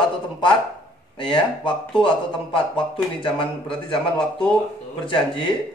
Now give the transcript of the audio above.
Atau tempat, ya, waktu atau tempat. Waktu ini zaman, berarti zaman waktu berjanji.